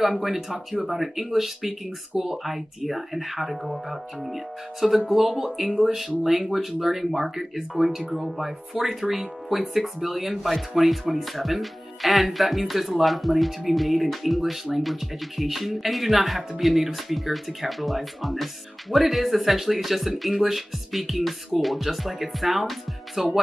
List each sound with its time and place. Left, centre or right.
0.3 s speech: centre
5.7 s speech: right
5.9 s speech: centre